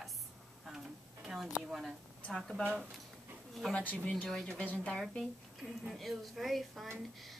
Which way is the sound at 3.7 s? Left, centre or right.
Left.